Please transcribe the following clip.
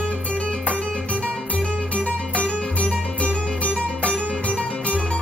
(no speech)